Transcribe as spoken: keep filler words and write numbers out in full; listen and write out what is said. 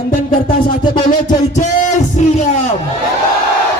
વંદન કરતા સાથે બોલો જય જય શ્રી રામ.